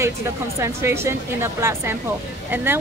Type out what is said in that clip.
The concentration in the blood sample, and then.